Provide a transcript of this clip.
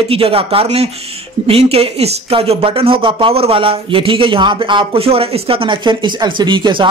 एक ही जगह कर लें। मीन के इसका जो बटन होगा पावर वाला, ये ठीक है, यहाँ पे आपको शो हो रहा है, इसका कनेक्शन इस LCD के साथ।